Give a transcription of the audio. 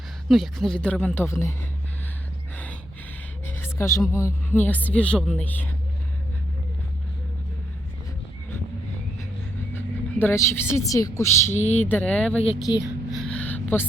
Ну, як не відремонтований, скажімо, не освіжений. До речі, всі ці кущі, дерева, які